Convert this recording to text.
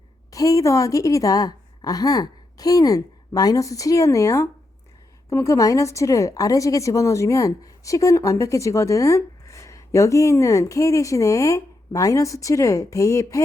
K 더하기 1이다. 아하, K는 마이너스 7이었네요. 그러면 그 마이너스 7을 아래식에 집어넣어주면 식은 완벽해지거든. 여기 있는 K 대신에 마이너스 7을 대입해.